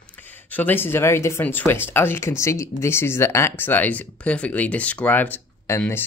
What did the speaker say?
So this is a very different twist. As you can see, this is the axe that is perfectly described, and this